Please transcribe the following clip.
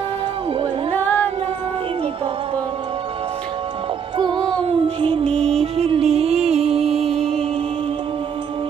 Wala nang iba pa akong hinihiling.